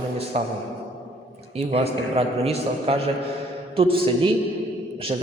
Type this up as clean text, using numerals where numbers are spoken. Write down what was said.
Броніславом. І, власне, брат Броніслав каже, тут в селі живе.